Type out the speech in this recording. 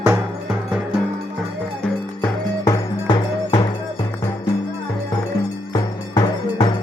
(no speech)